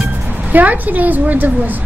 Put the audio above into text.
Here are today's words of wisdom.